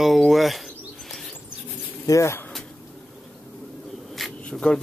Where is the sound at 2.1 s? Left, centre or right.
Left.